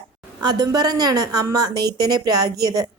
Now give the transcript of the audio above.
അതും പറഞ്ഞാണ് അമ്മ നെയ്ത്തനെ പ്രാഗിയത്.